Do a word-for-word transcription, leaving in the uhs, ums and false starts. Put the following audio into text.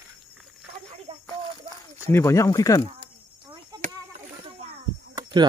Sini banyak mungkin ikan.